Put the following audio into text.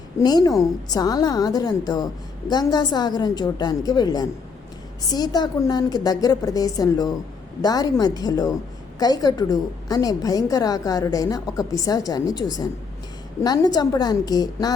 నేను చాలా ఆదరంతో గంగాసాగరం చూడటానికి వెళ్ళాను. సీతాకుండానికి దగ్గర ప్రదేశంలో దారి మధ్యలో కైకటుడు అనే భయంకరాకారుడైన ఒక పిశాచాన్ని చూశాను. నన్ను చంపడానికి నా